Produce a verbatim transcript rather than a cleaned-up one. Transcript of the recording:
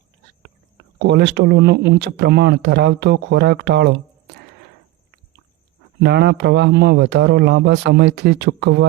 કોલેસ્ટ્રોલનું ઉચ્ચ પ્રમાણ ધરાવતો ખોરાક ટાળો. નાણાં પ્રવાહમાં વધારો લાંબા સમયથી ચૂકવાયેલા.